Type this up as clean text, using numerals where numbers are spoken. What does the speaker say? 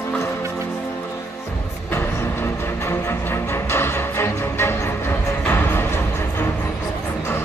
(no speech)